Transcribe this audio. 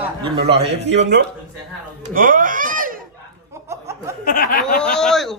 ยิ้มหล่อๆ ให้เอฟซีเบิ่งดู โอ้ย โอ้ย